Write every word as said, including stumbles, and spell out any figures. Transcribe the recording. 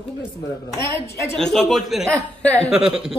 Comer esse branco, não. É, é de É só cor diferente. É.